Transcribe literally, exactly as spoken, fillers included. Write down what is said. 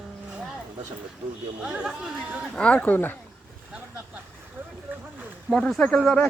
আর কই না, motor cycle যারা।